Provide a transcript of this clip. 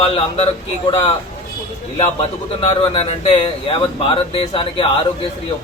వాళ్ళందరికీ కూడా ఇలా బతుకుతున్నారు అని అంటే యావత్ భారతదేశానికి ఆరోగ్యశ్రీ.